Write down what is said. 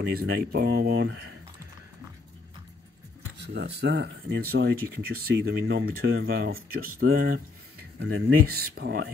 Is an 8 bar one. So that's that, and inside you can just see the non-return valve just there, and then this part.